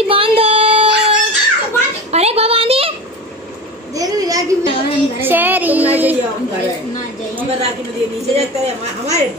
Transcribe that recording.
बांधो। अरे बाबा बांधिए। शेरी। नीचे जाता है हमारे।